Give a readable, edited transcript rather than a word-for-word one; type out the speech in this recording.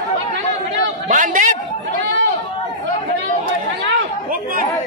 बांधे।